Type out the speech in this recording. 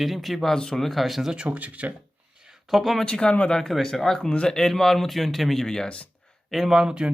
Vereyim ki bazı sorular karşınıza çok çıkacak. Toplama çıkarmada arkadaşlar aklınıza elma armut yöntemi gibi gelsin. Elma armut yöntemi.